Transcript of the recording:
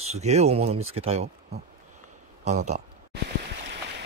すげえ大物見つけたよ。あなた。